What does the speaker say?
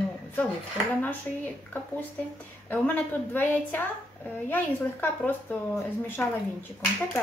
Заливку для нашої капусти. У мене тут два яйця, я їх злегка просто змішала вінчиком. Тепер